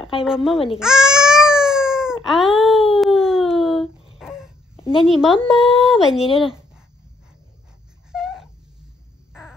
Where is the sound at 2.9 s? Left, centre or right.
Centre.